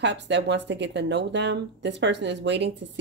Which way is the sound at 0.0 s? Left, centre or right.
Right.